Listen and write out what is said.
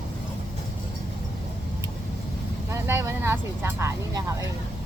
ได้วัฒนาสินสาขานี่นะครับเอง